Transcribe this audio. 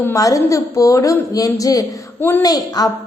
மருந்து போடும் என்று உன்னை.